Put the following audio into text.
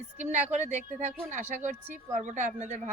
Skip না করে দেখতে থাকুন, আশা করছি পর্বটা আপনাদের ভালো।